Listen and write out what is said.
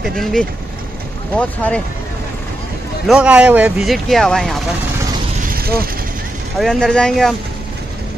के दिन भी बहुत सारे लोग आए हुए हैं, विजिट किया हुआ है यहाँ पर। तो अभी अंदर जाएंगे हम।